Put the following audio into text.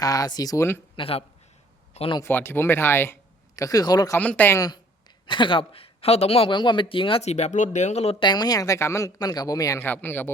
R40 นะครับ ของน้องฟอร์ดที่ผมไปถ่ายก็คือเขารถเขามันแต่ง นะครับเขาต้องมองไปความเป็นจริงครับสิแบบรถเดิมก็รถแต่งมาแห้งใส่กันมันกับบ่แม่นครับมันกับบ่